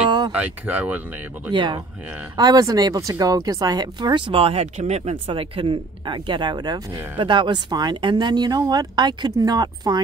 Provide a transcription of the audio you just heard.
I wasn't able to go. Yeah. I wasn't able to go because first of all, I had commitments that I couldn't get out of. Yeah. But that was fine. And then you know what? I could not find